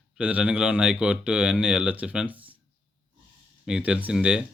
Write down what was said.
రన్నింగ్లో ఉన్న హైకోర్టు అన్నీ వెళ్ళొచ్చు ఫ్రెండ్స్, మీకు తెలిసిందే.